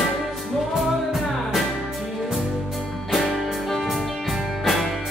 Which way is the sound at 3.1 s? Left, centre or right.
Centre.